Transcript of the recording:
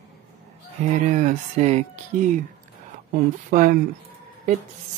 Hero CQ 15.